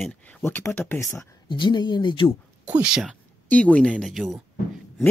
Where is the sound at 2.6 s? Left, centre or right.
Centre.